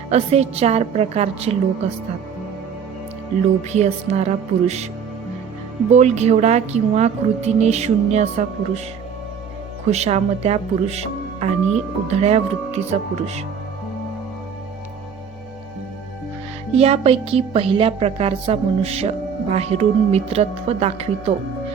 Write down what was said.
असे चार प्रकारचे लोक असतात. लोभी असणारा पुरुष, बोलघेवडा किंवा कृतीने शून्य असा पुरुष, खुशामत्या पुरुष आणि उधळ्या वृत्तीचा पुरुष. यापैकी पहिल्या प्रकारचा मनुष्य बाहेरून मित्रत्व दाखवितो.